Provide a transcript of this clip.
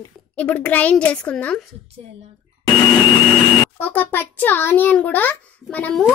ఇప్పుడు గ్రైండ్ చేసుకుందాం. ఒక పచ్చి ఆనియన్ కూడా మనము.